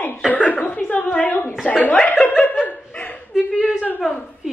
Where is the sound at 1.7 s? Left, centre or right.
Left.